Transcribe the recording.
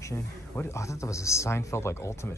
What? I thought that was a Seinfeld like ultimate.